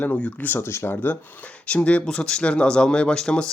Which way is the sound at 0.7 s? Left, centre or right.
Left.